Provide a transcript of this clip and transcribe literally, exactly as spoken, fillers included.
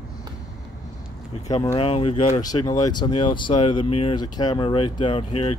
We come around, we've got our signal lights on the outside of the mirrors, a camera right down here.